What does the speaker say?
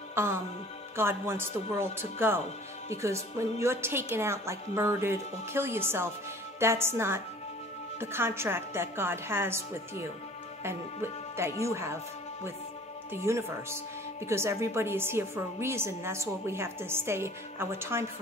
God wants the world to go. Because when you're taken out, like murdered or kill yourself, that's not the contract that God has with you and that you have with the universe. Because everybody is here for a reason. That's why we have to stay our time.